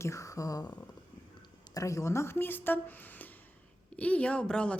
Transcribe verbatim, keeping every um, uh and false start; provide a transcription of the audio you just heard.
Районах міста. І я обрала.